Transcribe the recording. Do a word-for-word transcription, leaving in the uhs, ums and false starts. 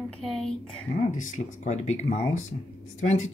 Cake. Oh, this looks quite a big mouse. It's twenty.